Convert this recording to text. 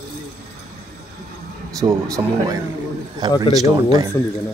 So somehow I have reached on time.